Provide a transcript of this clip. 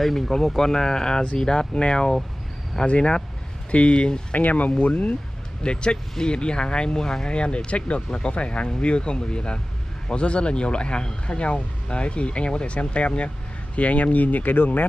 Đây mình có một con Adidas Neo Adidas. Thì anh em mà muốn để check đi hàng hay mua hàng hay để check được là có phải hàng real hay không, bởi vì là có rất rất là nhiều loại hàng khác nhau. Đấy, thì anh em có thể xem tem nhé. Thì anh em nhìn những cái đường nét.